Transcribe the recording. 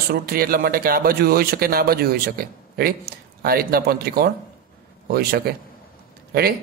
Route three એટલા માટે કે આ બાજુ હોઈ શકે ને આ બાજુ હોઈ શકે. રેડી? આ રીતના પણ ત્રિકોણ હોઈ શકે. રેડી?